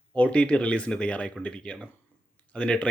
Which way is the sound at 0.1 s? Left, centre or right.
Left.